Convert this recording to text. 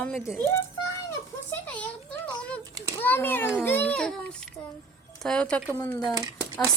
Edelim. Bir tane poşet ayırdım da onu bulamıyorum. Dün yazmıştım. Tayo takımından.